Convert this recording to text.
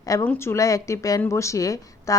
এবং চুলায় একটি প্যান বসিয়ে তার